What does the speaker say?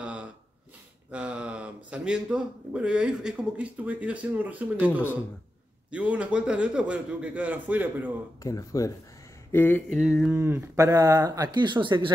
A Sarmiento. Y bueno, y ahí es como que tuve que ir haciendo un resumen de todo. Y hubo unas cuantas notas, bueno, tuve que quedar afuera, pero... Que no fuera. Para aquellos y aquellas